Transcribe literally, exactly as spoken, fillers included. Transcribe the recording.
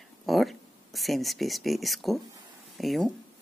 और same space पे इसको यूं।